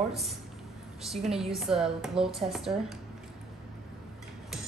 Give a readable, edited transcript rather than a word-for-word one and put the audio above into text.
So you're gonna use the load tester.